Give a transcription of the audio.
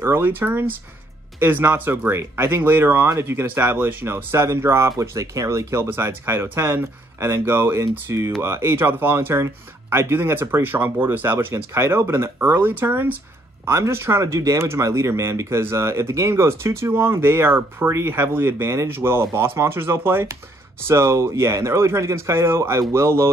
Early turns is not so great. I think later on, if you can establish, you know, 7 drop, which they can't really kill besides Kaido 10, and then go into 8 drop the following turn, I do think that's a pretty strong board to establish against Kaido. But in the early turns, I'm just trying to do damage to my leader, man, because if the game goes too, too long, they are pretty heavily advantaged with all the boss monsters they'll play. So, yeah, in the early turns against Kaido, I will load